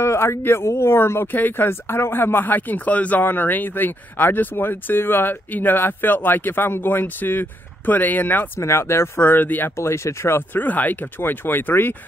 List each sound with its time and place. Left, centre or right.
0.0 s speech: left
8.5 s speech: left
9.8 s speech: left